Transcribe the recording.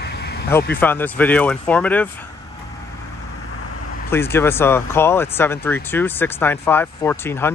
I hope you found this video informative. Please give us a call at 732-695-1400.